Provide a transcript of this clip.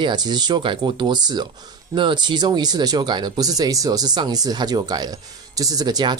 其实修改过多次哦。那其中一次的修改呢，不是这一次哦，是上一次它就有改了，就是这个家。